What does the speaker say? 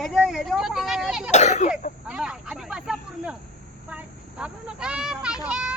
आधी बसा पूर्ण. घाबरू नका.